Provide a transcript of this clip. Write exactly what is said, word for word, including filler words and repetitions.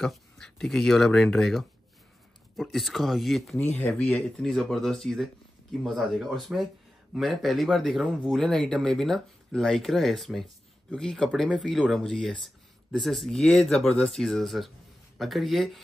का, ठीक है, ये वाला ब्रांड रहेगा। और इसका ये इतनी हैवी है, इतनी ज़बरदस्त चीज़ है कि मज़ा आ जाएगा। और इसमें मैं पहली बार देख रहा हूँ वूलन आइटम में भी ना लाइक्रा है इसमें, क्योंकि कपड़े में फील हो रहा है मुझे। Yes this is, ये ज़बरदस्त चीज़ है सर। अगर ये।